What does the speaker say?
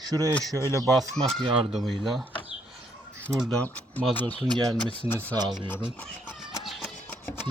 Şuraya şöyle basmak yardımıyla şurada mazotun gelmesini sağlıyorum.